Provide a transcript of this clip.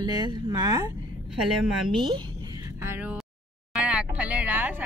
মা, ইফালে মামী আৰু আমাৰ আগফালে ৰাজ।